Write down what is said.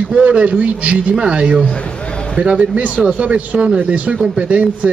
Di cuore Luigi Di Maio per aver messo la sua persona e le sue competenze.